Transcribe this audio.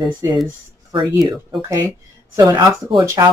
this is for you, okay? So an obstacle or challenge.